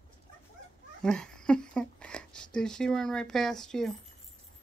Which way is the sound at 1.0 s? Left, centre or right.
Centre.